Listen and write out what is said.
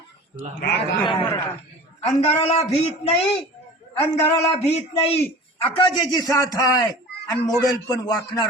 अंधाराला भीत नाही, अंधाराला भीत नाही, आकाशाची साथ आहे आणि मोडेल पण वाकणार.